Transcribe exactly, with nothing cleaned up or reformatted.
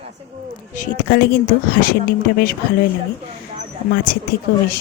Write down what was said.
শীতকালে কিন্তু হাঁসের ডিমটা বেশ ভালোই লাগে, মাছের থেকেও বেশি।